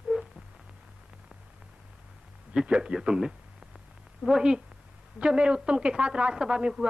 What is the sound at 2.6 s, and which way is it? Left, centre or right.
A man's voice, right.